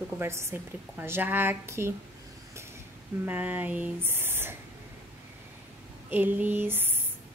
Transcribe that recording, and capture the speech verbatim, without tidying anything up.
Eu converso sempre com a Jaque, mas eles.